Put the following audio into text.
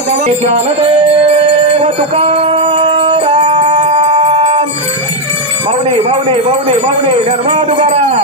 Dnyandev Tukaram. Mauli Mauli Mauli Mauli Dnyanoba Tukaram.